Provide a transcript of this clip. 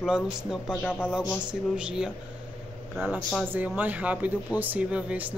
Plano, senão eu pagava logo uma cirurgia para ela fazer o mais rápido possível, ver se.